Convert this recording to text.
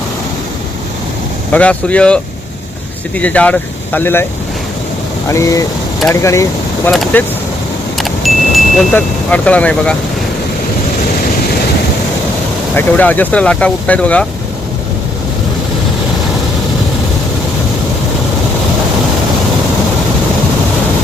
बघा, सूर्य क्षितिजाच्या आड चाललेला आहे आणि या ठिकाणी तुम्हाला कुठेच कोणताच अडथळा नाही. बघा, काय केवढ्या अजस्त्र लाटा उठतायत बघा.